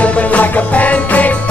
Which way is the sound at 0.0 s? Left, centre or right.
Left.